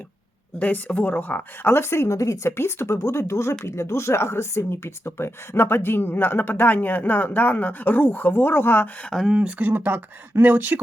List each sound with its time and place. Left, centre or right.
0.6 s speech: left
2.6 s speech: left
9.2 s speech: centre; by 10.8 s right